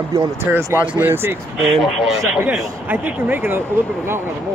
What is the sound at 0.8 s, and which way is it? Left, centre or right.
Speech, right.